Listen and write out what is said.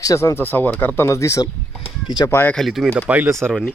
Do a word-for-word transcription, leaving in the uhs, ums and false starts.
राक्षसांचा सवार करतानाच दिसल. तिच्या पायाखाली तुम्ही तर पाहिलं सर्वांनी.